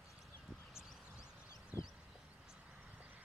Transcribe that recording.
(no speech)